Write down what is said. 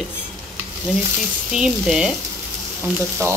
When you see steam there on the top.